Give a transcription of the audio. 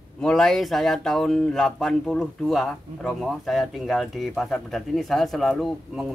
Mulai saya tahun 82, Romo, saya tinggal di Pasar Pedati ini, saya selalu